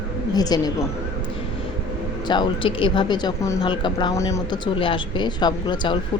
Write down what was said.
ভেজে নেব। চাউল ঠিক এভাবে যখন হালকা ব্রাউনের মতো চলে আসবে, সবগুলো চাউল ফুট।